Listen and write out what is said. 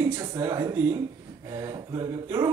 쳤어요. 엔딩. 여러분.